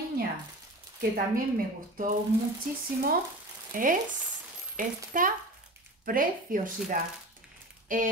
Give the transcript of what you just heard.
Niña que también me gustó muchísimo es esta preciosidad.